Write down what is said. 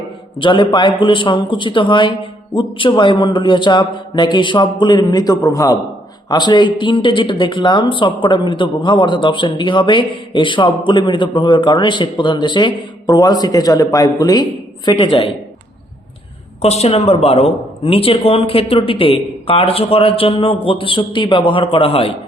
জলে পাইপগুলি সংকুচিত হয়, উচ্চ বায়ুমণ্ডলীয় চাপ, নাকি সবগুলির মিলিত প্রভাব? আসলে এই তিনটে যেটা দেখলাম সবকটা মিলিত প্রভাব, অর্থাৎ অপশন ডি হবে। এই সবগুলি মিলিত প্রভাবের কারণে শীতপ্রধান দেশে প্রবল শীতে জলে পাইপগুলি ফেটে যায়। কোশ্চেন নাম্বার 12, নিচের কোন ক্ষেত্রটিতে কার্য করার জন্য গতিশক্তি ব্যবহার করা হয়?